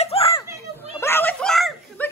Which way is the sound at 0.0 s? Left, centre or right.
Centre.